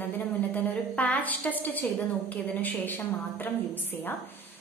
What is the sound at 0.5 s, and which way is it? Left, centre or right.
A woman's voice, left.